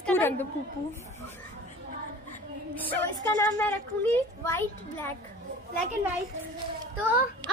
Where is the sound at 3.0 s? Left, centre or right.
Centre.